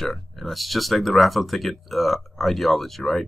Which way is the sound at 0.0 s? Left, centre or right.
Centre.